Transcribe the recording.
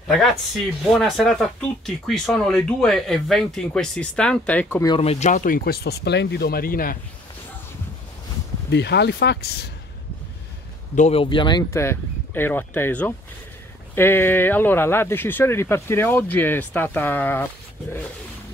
Ragazzi, buona serata a tutti, qui sono le 2:20 in questo istante, eccomi ormeggiato in questo splendido marina di Halifax, dove ovviamente ero atteso. E allora, la decisione di partire oggi è stata